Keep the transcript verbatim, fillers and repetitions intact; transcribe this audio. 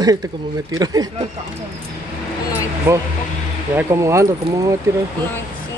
Este como me tiro esto. Vos, ya cómo ando, cómo me tiro esto.